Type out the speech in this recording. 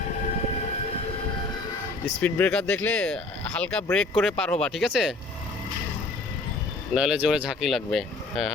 Speed breaker দেখলে হালকা break করে পার হবা, ঠিক আছে? নাহলে জোরে ঝাঁকি লাগবে। হ্যাঁ।